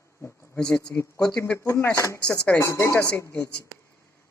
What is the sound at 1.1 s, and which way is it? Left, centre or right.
Speech, centre.